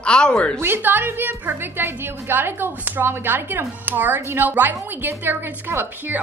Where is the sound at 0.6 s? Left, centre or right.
Right.